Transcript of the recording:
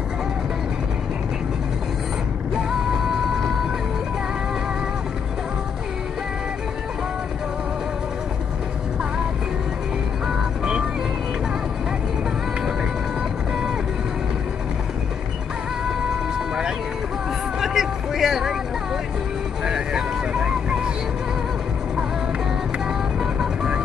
Foi, foi, aranha, foi.